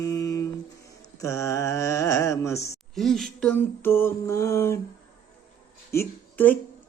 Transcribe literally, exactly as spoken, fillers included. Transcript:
താമസ് ഇഷ്ടം തോന്നാൻ ഇത്ര.